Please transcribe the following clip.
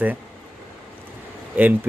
NP.